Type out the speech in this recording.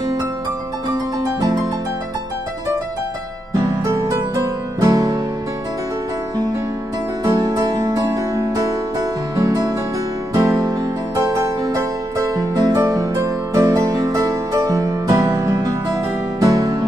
(no speech)